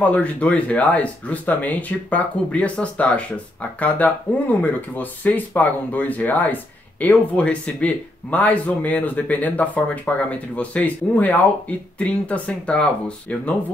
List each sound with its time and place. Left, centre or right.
0.0 s speech: centre